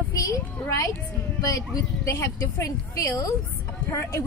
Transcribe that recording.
Right? But they have different fields.